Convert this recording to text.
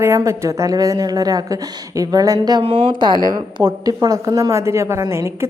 പറയാൻ പറ്റുമോ തലവേദനയുള്ള ഒരാൾക്ക്? ഇവളെൻ്റെ അമ്മോ തല പൊട്ടിപ്പൊളക്കുന്ന മാതിരിയാണ് പറയുന്നത്. എനിക്ക്.